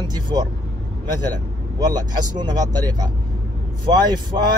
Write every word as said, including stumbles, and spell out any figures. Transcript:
أربعة مثلا، والله تحصلونه بهالطريقة. خمسة.